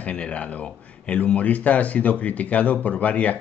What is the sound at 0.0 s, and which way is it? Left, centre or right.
Speech, left.